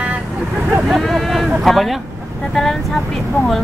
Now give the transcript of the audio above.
Apanya? Tetelan sapi Ponggol.